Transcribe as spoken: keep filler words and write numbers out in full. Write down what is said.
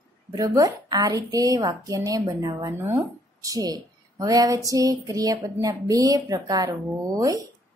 બરોબર? આ રીતે વાક્યને બનાવવાનું છે. હવે આવે છે ક્રિયાપદના બે પ્રકાર હોય.